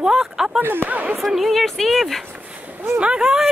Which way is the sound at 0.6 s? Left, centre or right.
Right.